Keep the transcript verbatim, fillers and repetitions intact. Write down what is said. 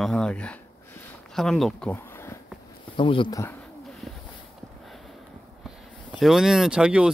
편하게. 사람도 없고 너무 좋다. 예원이는 자기 옷.